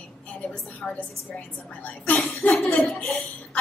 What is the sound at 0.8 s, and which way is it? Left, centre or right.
Speech, centre.